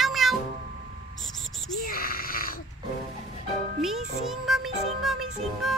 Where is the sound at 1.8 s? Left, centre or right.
Left.